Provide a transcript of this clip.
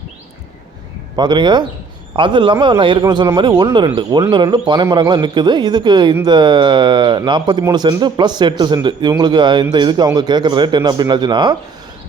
பார்க்குறீங்க. அது இல்லாமல் நான் ஏற்கனவே சொன்ன மாதிரி 1 2 1 2 பனை மரங்களாக நிற்குது. இதுக்கு இந்த 43 send plus 8 send இவங்களுக்கு இந்த இதுக்கு அவங்க கேட்குற ரேட் என்ன அப்படின்னாச்சுன்னா.